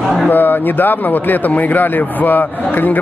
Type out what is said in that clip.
Недавно, вот летом мы играли в Калининграде.